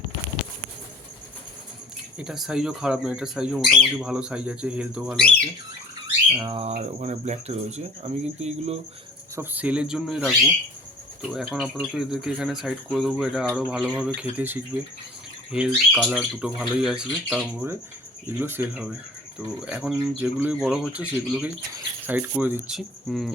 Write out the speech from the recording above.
এটার সাইজও খারাপ না, এটার সাইজও মোটামুটি ভালো সাইজ আছে, হেলথও ভালো আছে। আর ওখানে ব্ল্যাকটা রয়েছে। আমি কিন্তু এইগুলো সব সেলের জন্যই রাখবো। তো এখন আপাতত এদেরকে এখানে সাইড করে দেবো, এটা আরও ভালোভাবে খেতে শিখবে, হেলথ কালার দুটো ভালোই আসবে, তারপরে এগুলো সেল হবে। তো এখন যেগুলোই বড় হচ্ছে সেগুলোকেই সাইড করে দিচ্ছি।